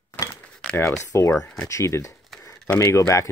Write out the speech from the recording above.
There, that was 4. I cheated. I may go back